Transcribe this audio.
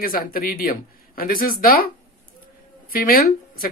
Is antheridium, and this is the female.